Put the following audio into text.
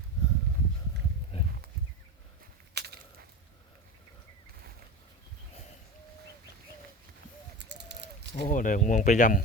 โอ้ ได้บักม่วงไปยำ